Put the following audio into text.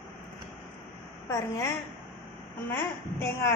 பாருங்கள், நம்ம தேங்காய்.